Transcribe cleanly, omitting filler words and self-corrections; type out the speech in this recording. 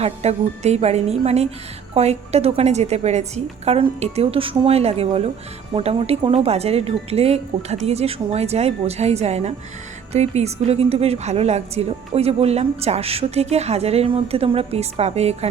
হাটটা ঘুরতেই পারিনি, মানে কয়েকটা দোকানে যেতে পেরেছি, কারণ এতেও তো সময় লাগে বলো। মোটামুটি কোনো বাজারে ঢুকলে কোথা দিয়ে যে সময় যায় বোঝাই যায় না। তো এই পিসগুলো কিন্তু বেশ ভালো লাগছিল। ওই যে বললাম 400 থেকে 1000-এর মধ্যে তোমরা পিস পাবে এখানে।